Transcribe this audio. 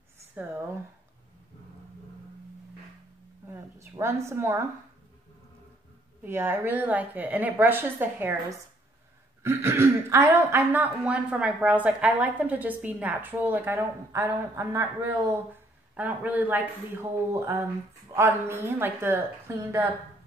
So I'm gonna just run some more. But yeah, I really like it. And it brushes the hairs. I'm not one for my brows. Like, I like them to just be natural. Like, I don't really like the whole, on me, like the cleaned up.